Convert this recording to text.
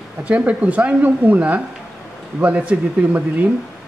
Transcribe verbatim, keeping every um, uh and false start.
At syempre, kung saan yung una, diba, let's say dito yung madilim,